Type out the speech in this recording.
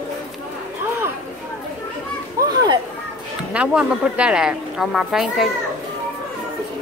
What? Now where I'm gonna put that at? On my pancake?